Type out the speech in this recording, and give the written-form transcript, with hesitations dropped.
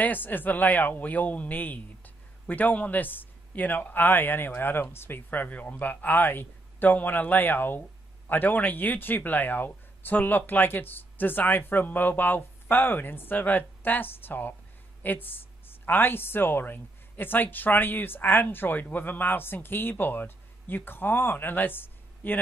This is the layout we all need. We don't want this, you know, anyway, I don't speak for everyone, but I don't want a layout, I don't want a YouTube layout to look like it's designed for a mobile phone instead of a desktop. It's eyesoring. It's like trying to use Android with a mouse and keyboard. You can't unless, you